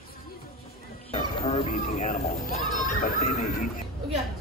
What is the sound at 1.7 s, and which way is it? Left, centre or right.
Speech, left.